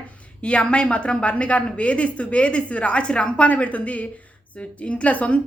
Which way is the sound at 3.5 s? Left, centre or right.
Left.